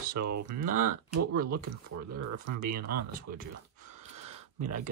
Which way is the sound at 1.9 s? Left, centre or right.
Right.